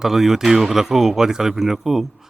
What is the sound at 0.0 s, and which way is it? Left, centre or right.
A man's voice, centre.